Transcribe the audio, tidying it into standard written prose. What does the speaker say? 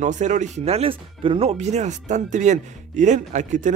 No ser originales, pero no, viene bastante bien. Miren, aquí tenemos.